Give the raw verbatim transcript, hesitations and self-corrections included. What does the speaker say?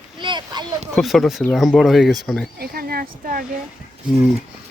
খুব ছোট ছিল, এখন বড় হয়ে গেছে অনেক। এখানে আসতো আগে। হুম।